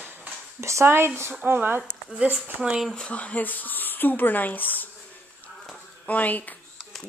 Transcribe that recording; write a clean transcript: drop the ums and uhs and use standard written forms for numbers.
Besides all that, this plane flies super nice. Like,